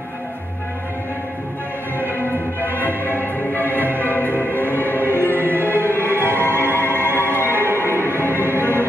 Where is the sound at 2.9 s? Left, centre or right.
Left.